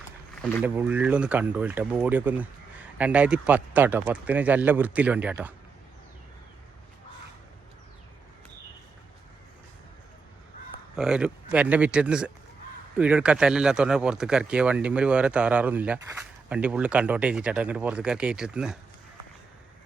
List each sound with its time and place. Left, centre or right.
0.6 s speech: centre
10.9 s speech: centre